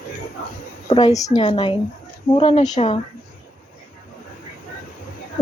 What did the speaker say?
Price niya 9. Mura na siya.